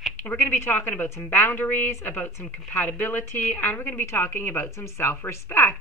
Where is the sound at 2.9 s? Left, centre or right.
Left.